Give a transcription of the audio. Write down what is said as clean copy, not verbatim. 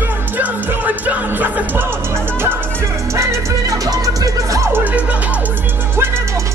Jump, jump, jump, jump,